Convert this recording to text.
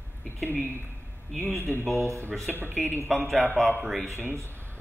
It can be used in both reciprocating PumpJack operations